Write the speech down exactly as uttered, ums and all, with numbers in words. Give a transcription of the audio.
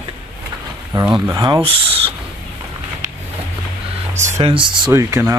Around the house. It's fenced so you can have.